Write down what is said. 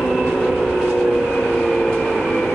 (no speech)